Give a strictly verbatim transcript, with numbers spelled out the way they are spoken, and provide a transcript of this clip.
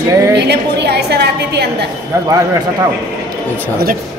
पहले पूरी आयसर आती थी अंदर। दस बारह ऐसा था। अच्छा।